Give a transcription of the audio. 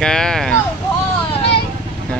Ka.